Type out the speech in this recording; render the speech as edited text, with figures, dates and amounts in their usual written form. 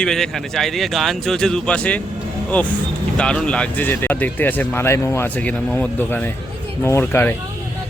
এখানে চারিদিকে গান চলছে দুপাশে। ওফ, কি দারুণ লাগছে যেতে। দেখতে আছে মালাই মোমো আছে কিনা মোমোর দোকানে, মোমোর কারে।